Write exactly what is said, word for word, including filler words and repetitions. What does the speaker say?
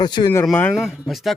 Працює нормально. Ось так.